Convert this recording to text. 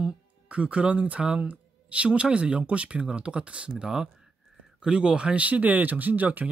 그런 상황, 시궁창에서 연꽃이 피는 거랑 똑같습니다. 그리고 한 시대의 정신적 경향.